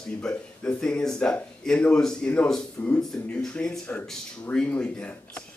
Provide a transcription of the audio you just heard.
But the thing is that in those foods, the nutrients are extremely dense.